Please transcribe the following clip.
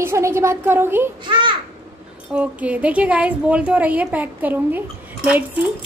Finish होने के बाद करोगी? हाँ। ओके, देखिए गाइस बोल तो रही है पैक करूँगी, let's see.